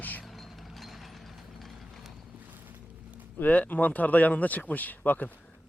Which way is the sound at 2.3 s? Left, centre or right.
Right.